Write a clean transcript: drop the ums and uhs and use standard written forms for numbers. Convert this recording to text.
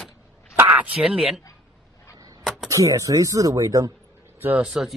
大前脸，铁锤式的尾灯，这设计。